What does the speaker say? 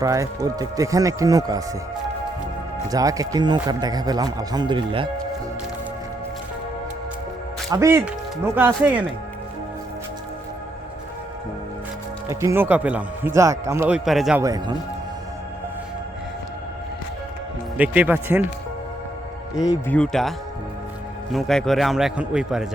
প্রায় পরিত্যক্ত। এখানে একটি নৌকা আছে, যাক একটি নৌকার দেখা পেলাম আলহামদুলিল্লাহ। আবিদ, নৌকা আছে এখানে? একটি নৌকা পেলাম, যাক আমরা ওই পারে যাব এখন। দেখতেই পাচ্ছেন এই ভিউটা, নৌকায় করে আমরা এখন ওই পারে যাব।